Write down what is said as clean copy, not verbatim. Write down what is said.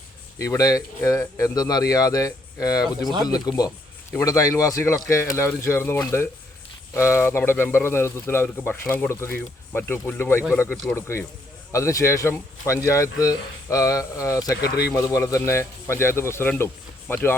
ഇവിടെ എന്തെന്നറിയാതെ ബുദ്ധിമുട്ടിൽ നിൽക്കുമ്പോൾ ഇവിടുത്തെ അയൽവാസികളൊക്കെ എല്ലാവരും ചേർന്നുകൊണ്ട് നമ്മുടെ മെമ്പറുടെ നേതൃത്വത്തിൽ അവർക്ക് ഭക്ഷണം കൊടുക്കുകയും മറ്റു പുല്ലും വൈക്കോലൊക്കെ ഇട്ട് കൊടുക്കുകയും അതിനുശേഷം പഞ്ചായത്ത് സെക്രട്ടറിയും അതുപോലെ തന്നെ പഞ്ചായത്ത് പ്രസിഡന്റും മറ്റു.